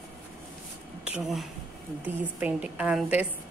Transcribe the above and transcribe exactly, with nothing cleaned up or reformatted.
Draw these painting, and this.